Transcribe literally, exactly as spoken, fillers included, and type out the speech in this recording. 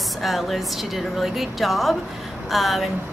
Uh, Liz, she did a really good job, um, and.